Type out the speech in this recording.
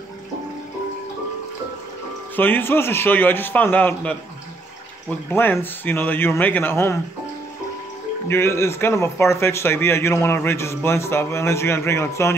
So it just goes to show you, I just found out that with blends, you know, that you're making at home, it's kind of a far-fetched idea. You don't want to really just blend stuff unless you're going to drink it on its own.